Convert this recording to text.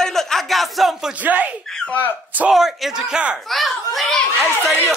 Hey, look, I got something for Jay, Torque, and Jakari. Hey, say, look.